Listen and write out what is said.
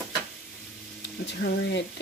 Turn it.